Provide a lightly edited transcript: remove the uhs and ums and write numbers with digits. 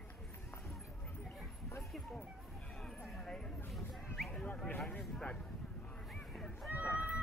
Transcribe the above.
Let's keep going.